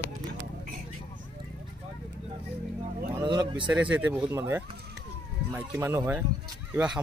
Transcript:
মানুহজনক বিচাৰি আছে এতিয়া বহুত মানুহে, মাইকী মানুহ হয় কিবা।